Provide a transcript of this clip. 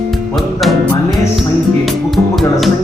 ಬಂದ ಮನೆ ಸಂಖ್ಯೆ, ಕುಟುಂಬಗಳ ಸಂಖ್ಯೆ.